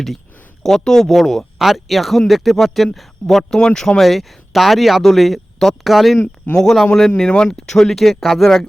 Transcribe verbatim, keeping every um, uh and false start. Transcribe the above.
কত বড়। আর এখন দেখতে পাচ্ছেন বর্তমান সময়ে তারই আদলে তৎকালীন মোগল আমলের নির্মাণ শৈলীকে কাজে।